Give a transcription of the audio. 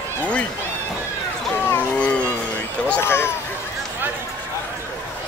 Uy. Uy, te vas a caer.